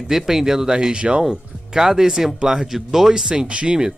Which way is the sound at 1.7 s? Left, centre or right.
Centre.